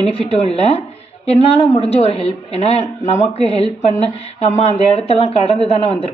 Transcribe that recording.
பெனிஃபிட்டும் இல்லை. என்னால் முடிஞ்ச ஒரு ஹெல்ப். ஏன்னா நமக்கு ஹெல்ப் பண்ண நம்ம அந்த இடத்தெல்லாம் கடந்து தானே வந்திருக்கோம்.